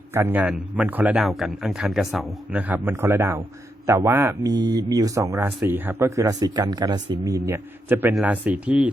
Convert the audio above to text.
การงานมันคนละดาวกันอังคารกับเสาร์นะครับ มันคนละดาว แต่ว่ามีอยู่2ราศีครับก็คือราศีกันกับราศีมีนเนี่ยจะเป็นราศีที่